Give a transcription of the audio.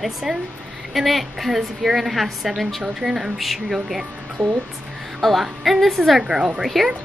Medicine in it, because if you're gonna have 7 children, I'm sure you'll get colds a lot. And this is our girl over here.